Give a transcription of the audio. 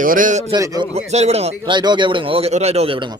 ஒரே சரி சரி விடுங்க. ரைட் ஓகே விடுங்க. Okay right okay விடுங்க.